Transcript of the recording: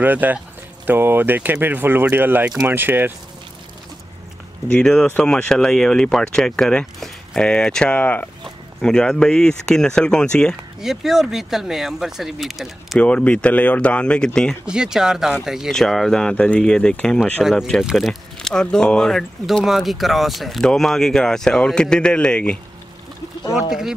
है। तो देखें फिर full video, like comment share. जी तो दोस्तों माशाल्लाह ये वाली पार्ट चेक करें। अच्छा मुजाहिद भाई, इसकी नस्ल कौन सी है? ये प्योर बीतल में है, अम्बरसरी बीतल। प्योर बीतल है। और दांत में कितनी है? ये 4 दांत है। ये 4 दांत है जी। ये देखें माशाल्लाह, आप चेक करें। और 2 माह की क्रॉस है। 2 माह की क्रॉस है। और कितनी देर लेगी? और तकरीबन।